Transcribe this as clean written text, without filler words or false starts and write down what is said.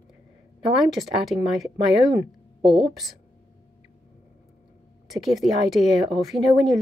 Now I'm just adding my own orbs to give the idea of, you know, when you